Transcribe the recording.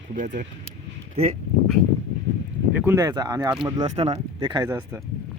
खुब्याचं ते फेकून द्यायचं आणि आतमधलं असतं ना ते खायचं असतं.